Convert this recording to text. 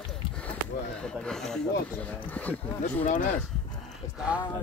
No és una, on és? Està.